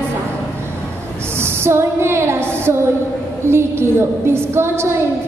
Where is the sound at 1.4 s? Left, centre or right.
Right.